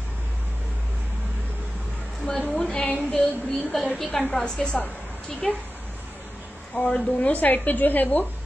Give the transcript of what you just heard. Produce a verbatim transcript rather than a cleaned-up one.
Maroon and green colour के contrast के साथ, ठीक है। और दोनों साइड पे जो है वो।